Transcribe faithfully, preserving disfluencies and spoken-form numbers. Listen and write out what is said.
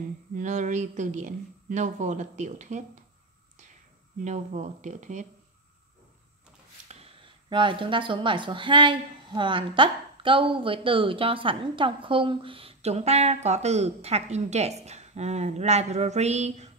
Dictionary từ điển, novel là tiểu thuyết. Novel tiểu thuyết. Rồi chúng ta xuống bài số hai, hoàn tất câu với từ cho sẵn trong khung. Chúng ta có từ park index, à, library.